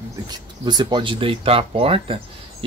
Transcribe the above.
Que você pode deitar a porta.